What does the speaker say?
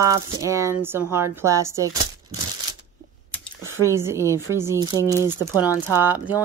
And some hard plastic freezy thingies to put on top. The